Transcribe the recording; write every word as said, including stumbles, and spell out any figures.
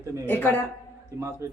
ఎక్కడ? తిమ్మాస్పేట.